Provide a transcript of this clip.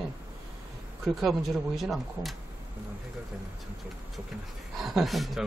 그렇게 문제로 보이진 않고. 해결되면 참 좋긴 한데. 저는.